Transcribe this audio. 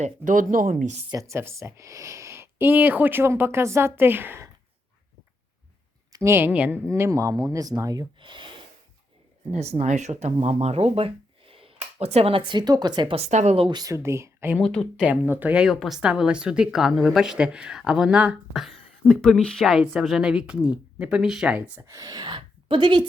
До одного місця це все. І хочу вам показати. Ні, ні, не маму, не знаю. Не знаю, що там мама робить. Оце вона цвіток оцей поставила усюди, а йому тут темно, то я його поставила сюди кану, ви бачите, а вона не поміщається вже на вікні. Не поміщається. Подивіться.